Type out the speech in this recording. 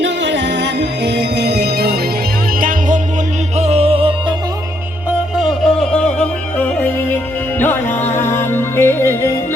นอลานเอ้ย กังหมบุญโอ้ โอ้ โอ้ยนอลานเอ้ย